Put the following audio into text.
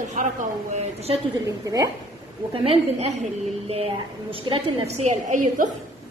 الحركة وتشتت الانتباه، وكمان بنأهل المشكلات النفسية لأي طفل.